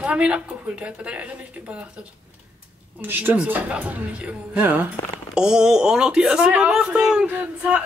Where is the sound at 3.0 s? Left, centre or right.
Right.